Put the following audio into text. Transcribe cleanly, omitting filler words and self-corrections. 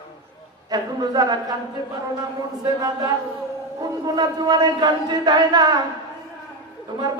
এখনো যারা কাঁদতে পারো না, মন সে না, কোন গুণা তোমারে কাঁদতে দেয় না। তোমার।